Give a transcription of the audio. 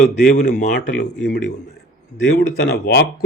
దేవుని మాటలు ఇమిడి ఉన్నాయి. దేవుడు తన వాక్కు.